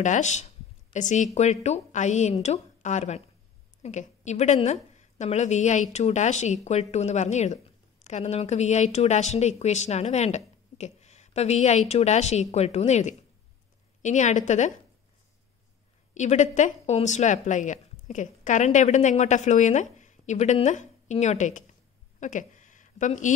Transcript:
Dash is equal to I into R1. Okay, ഇവിടെ നിന്ന് നമ്മൾ VI2 dash equal to എന്ന് പറഞ്ഞ് എഴുതും, കാരണം നമുക്ക് VI2 ഡാഷിന്റെ ഇക്വേഷനാണ് വേണ്ടത്. ഓക്കെ, അപ്പോൾ VI2 dash equal to എന്ന് എഴുതി. ഇനി അടുത്തത് ഇവിടുത്തെ Ohm's law apply ചെയ്യുക. ഓക്കെ, കറണ്ട് എവിടെ നിന്ന് എങ്ങോട്ടാണ് ഫ്ലോ ചെയ്യുന്നത്? ഇവിടുന്ന് ഇങ്ങോട്ടേക്ക്. ഓക്കെ, അപ്പം ഈ